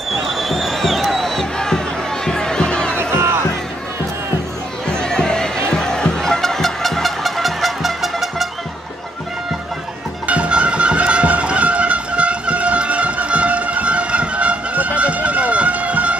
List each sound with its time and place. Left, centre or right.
0.1 s crowd: centre
2.2 s music: centre
3.0 s music: right
4.8 s music: centre
10.2 s music: right